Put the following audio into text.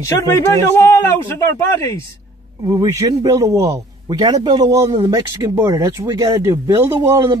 Should we build a wall out of their bodies? We shouldn't build a wall. We got to build a wall on the Mexican border. That's what we got to do. Build a wall on the